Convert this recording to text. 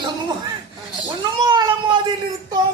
ஒண்ணுமோ அலமோதி நிற்கும்.